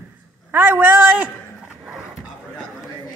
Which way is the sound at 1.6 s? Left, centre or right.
Centre.